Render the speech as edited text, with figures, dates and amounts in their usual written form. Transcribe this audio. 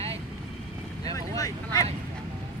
Tiếp đi.